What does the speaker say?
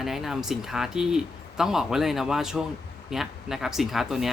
แนะนำสินค้าที่ต้องบอกไว้เลยนะว่าช่วงเนี้ยนะครับสินค้าตัวเนี้ย